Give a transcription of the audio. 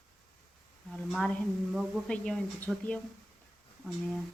હાલ મારે હે ને મગ બફાઈ ગયા હોય ને તો જોતી આવું અને.